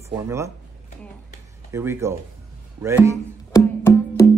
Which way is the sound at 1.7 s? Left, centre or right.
Centre.